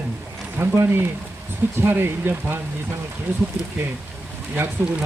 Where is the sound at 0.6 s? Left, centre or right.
Right.